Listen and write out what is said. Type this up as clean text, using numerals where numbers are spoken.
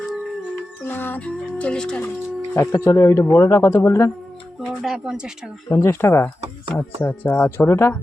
তোমার 40 টাকা। একটা চলে। ওইটা বড়োটা কত বললেন? বড়টা 50 টাকা। 50 টাকা। আচ্ছা আচ্ছা। আর ছোটোটা?